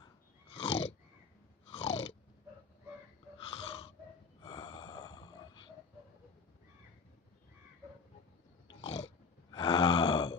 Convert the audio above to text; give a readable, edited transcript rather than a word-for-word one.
(no speech)